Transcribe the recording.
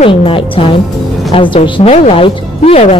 During nighttime, as there's no light, we are